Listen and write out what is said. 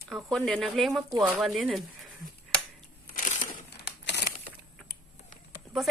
เอาคนเดี๋ยวนักเลงมากลัวก่อนเด้นั่น